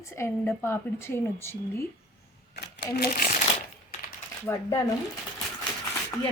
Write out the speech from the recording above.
And papdi chain వచ్చింది. And next వడ్డానం.